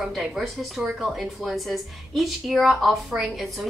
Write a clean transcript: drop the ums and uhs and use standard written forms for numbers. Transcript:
From diverse historical influences, each era offering its own